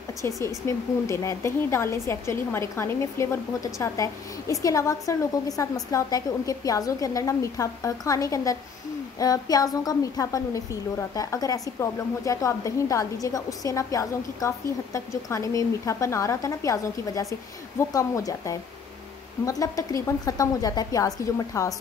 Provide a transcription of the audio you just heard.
अच्छे से इसमें भून देना है। दही डालने से एक्चुअली हमारे खाने में फ्लेवर बहुत अच्छा आता है। इसके अलावा अक्सर लोगों के साथ मसला होता है कि उनके प्याज़ों के अंदर ना मीठा, खाने के अंदर प्याज़ों का मीठापन उन्हें फ़ील हो रहा होता है। अगर ऐसी प्रॉब्लम हो जाए तो आप दही डाल दीजिएगा, उससे ना प्याज़ों की काफ़ी हद तक जो खाने में मीठापन आ रहा था ना प्याज़ों की वजह से, वो कम हो जाता है, मतलब तकरीबन ख़त्म हो जाता है प्याज की जो मिठास।